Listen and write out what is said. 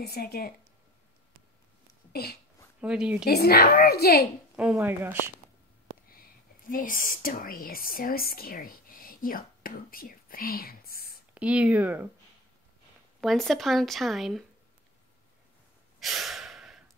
A second. What are you doing? It's not working! Oh my gosh. This story is so scary, you'll poop your pants. Ew. Once upon a time.